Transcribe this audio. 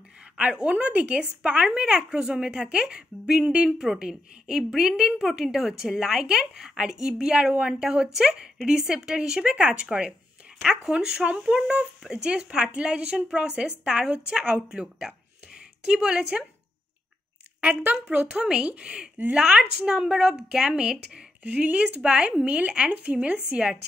আর অন্যদিকে স্পার্মের অ্যাক্রোজোমে থাকে বিন্ডিন প্রোটিন। এই ব্রিন্ডিন প্রোটিনটা হচ্ছে লাইগ্যান্ড আর EBR1টা হচ্ছে রিসেপ্টর হিসেবে কাজ করে। এখন সম্পূর্ণ যে ফার্টিলাইজেশন প্রসেস তার হচ্ছে আউটলুকটা কি বলেছে? একদম প্রথমেই large number of gamete released by male and female sea urchin.